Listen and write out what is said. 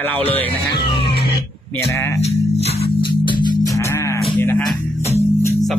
เราเลยนะฮะ เนี่ยนะฮะ เนี่ยนะฮะ